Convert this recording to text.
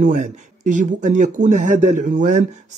يجب أن يكون هذا العنوان.